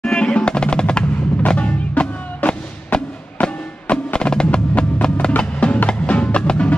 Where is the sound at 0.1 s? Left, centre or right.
Centre.